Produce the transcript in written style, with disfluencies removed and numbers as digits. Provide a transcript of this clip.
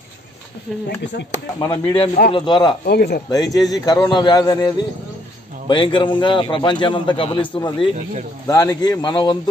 మన మీడియా మిత్రుల ద్వారా దయచేసి కరోనా వ్యాధి అనేది భయంకరంగా ప్రపంచాన్నంతా కబలిస్తున్నది. దానికి మన వంతు.